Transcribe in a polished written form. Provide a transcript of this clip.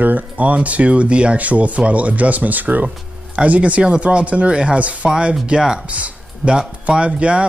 Onto the actual throttle adjustment screw. As you can see on the throttle tender, it has 5 gaps. That 5 gap